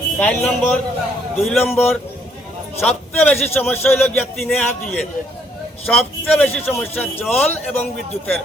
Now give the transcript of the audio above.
4 নম্বর, 2 নম্বর সবচেয়ে বেশি সমস্যা হইল গিয়া 3 আর 2। সবচেয়ে বেশি সমস্যা জল এবং বিদ্যুতের।